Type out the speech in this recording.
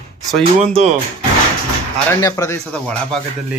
So ಈ ಒಂದು ಅರಣ್ಯ ಪ್ರದೇಶದ ಒಳಭಾಗದಲ್ಲಿ.